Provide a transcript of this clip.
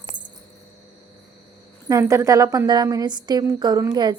नंतर त्याला 15 minute steam करून घ्यायचं.